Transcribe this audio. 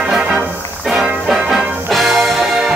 (no speech)